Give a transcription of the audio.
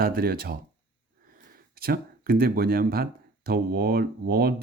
받아들여져. 그렇죠? 근데 뭐냐면 but the world.